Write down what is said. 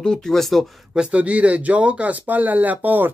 Tutti questo dire gioca a spalle alla porta.